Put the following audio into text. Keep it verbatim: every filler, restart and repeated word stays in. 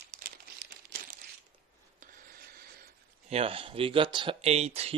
Yeah, we got eight.